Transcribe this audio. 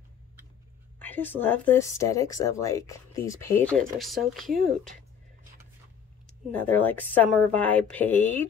I just love the aesthetics of like these pages. They're so cute. Another like summer vibe page.